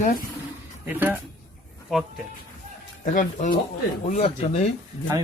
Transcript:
এটা অকটেল। এখন ওই একটা নেই। আমি।